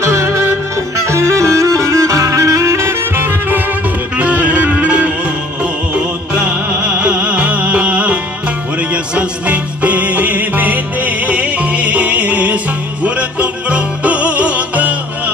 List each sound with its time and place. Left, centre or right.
0.0 s music: right; by 15.3 s centre